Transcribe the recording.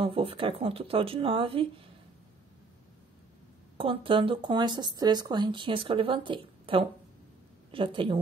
Vou ficar com um total de 9, contando com essas 3 correntinhas que eu levantei. Então, já tenho.